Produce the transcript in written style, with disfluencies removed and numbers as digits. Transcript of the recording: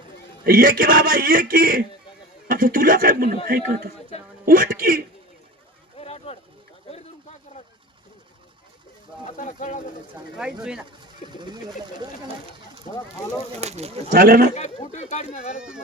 ये की बाबा, ये की. आता तुला काय म्हणू, हाय का आता? उठ की. झालं ना?